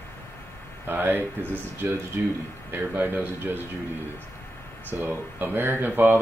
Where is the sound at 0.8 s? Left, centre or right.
Right.